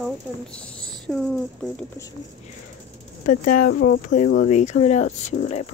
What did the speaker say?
I'm super duper sorry. But that roleplay will be coming out soon, I promise.